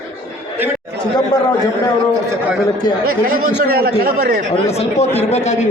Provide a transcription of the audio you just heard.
ಚಿದಂಬರರಾವ್ ಜಂಬೆ ಅವರು, ಆಮೇಲೆ ಕೆ.ಜಿ. ಕೃಷ್ಣಮೂರ್ತಿ ಅವರೆಲ್ಲ ಸ್ವಲ್ಪ ಹೊತ್ತು ಇರಬೇಕಾಗಿ.